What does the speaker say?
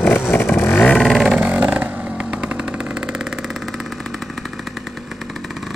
(no speech)